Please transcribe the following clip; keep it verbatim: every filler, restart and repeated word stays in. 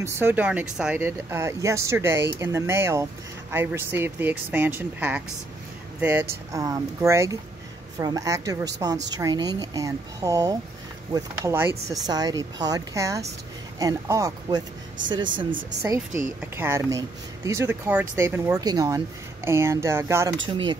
I'm so darn excited. Uh, yesterday in the mail, I received the expansion packs that um, Greg from Active Response Training and Paul with Polite Society Podcast and Ock with Citizens Safety Academy. These are the cards they've been working on and uh, got them to me a